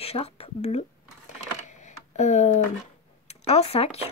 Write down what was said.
Écharpe bleue. Un sac.